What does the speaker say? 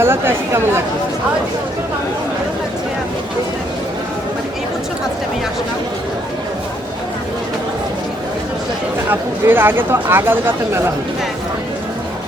মেলাতে আসি কেমন লাগছে? ভালো লাগছে। আমি মানে এই বছর ফার্স্ট টাইমে আসলাম। আপু, এর আগে তো আগারগাঁওতে মেলা হতো। হ্যাঁ।